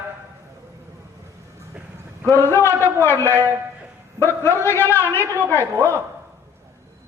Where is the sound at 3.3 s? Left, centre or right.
Right.